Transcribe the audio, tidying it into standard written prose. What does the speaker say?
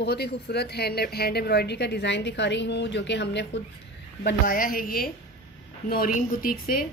बहुत ही खूबसूरत hand embroidery का डिज़ाइन दिखा रही हूँ जो कि हमने खुद बनवाया है ये नौरीन बुटीक से।